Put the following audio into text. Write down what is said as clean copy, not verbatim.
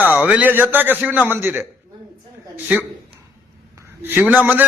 હવેલીએ જતા કે શિવના મંદિરે? શિવના મંદિરે.